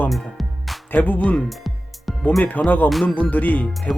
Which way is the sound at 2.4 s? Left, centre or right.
Left.